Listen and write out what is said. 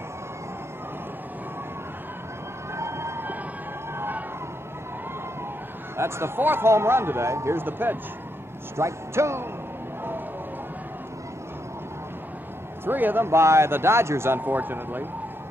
That's the fourth home run today. Here's the pitch. Strike two. Three of them by the Dodgers, unfortunately.